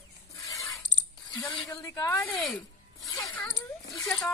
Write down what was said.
जल्दी जल्दी काट। इसे।